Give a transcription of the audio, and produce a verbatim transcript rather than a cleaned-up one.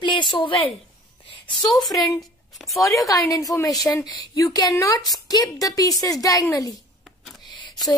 Play so well. So friends, for your kind information, you cannot skip the pieces diagonally. So